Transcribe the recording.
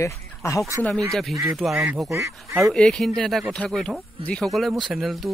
আহকচোন আমি এতিয়া ভিডিঅ'টো আৰম্ভ কৰোঁ। আৰু এইখিনিতে এটা কথা কৈ থওঁ, যিসকলে মোৰ চেনেলটো